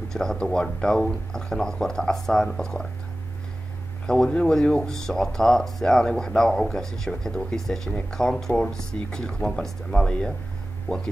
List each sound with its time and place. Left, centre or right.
0.1 s speech: centre
4.0 s speech: centre